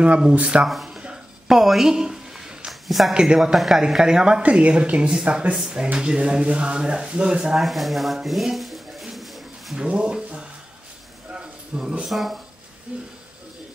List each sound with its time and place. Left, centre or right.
0.3 s speech: right
1.5 s a sound: centre
2.7 s a sound: centre
3.5 s speech: centre
4.0 s speech: centre
4.4 s speech: right
5.5 s speech: right
7.5 s speech: centre
9.1 s a sound: centre
9.8 s speech: right
11.3 s a sound: right
12.1 s speech: centre
12.9 s speech: right